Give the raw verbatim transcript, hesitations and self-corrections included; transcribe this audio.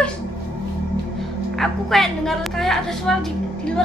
Aku kayak dengar kayak ada suara di, di luar.